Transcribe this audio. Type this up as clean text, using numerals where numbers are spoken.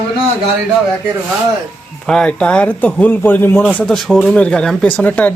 না, গাড়িটাও একের ভাই। ভাই, টায়ারে তো হুল পড়েনি, মনে হচ্ছে তো শোরুমের গাড়ি। আমি পেছনের টায়ার।